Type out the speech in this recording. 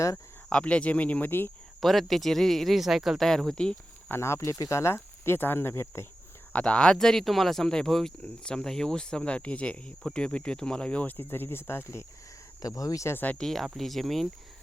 तर आपल्या जमिनीमध्ये परत त्याची रिसायकल तयार होती आणि आपल्या पिकाला तेच अन्न भेटतं आहे. आता आज जरी तुम्हाला समजा हे ऊस समजा हे जे फुटवे बिटवे तुम्हाला व्यवस्थित जरी दिसत असले, तर भविष्यासाठी आपली जमीन.